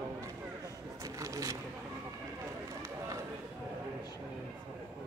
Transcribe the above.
Wszyscy.